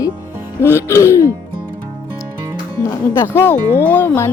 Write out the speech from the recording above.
দেখো ও মানে।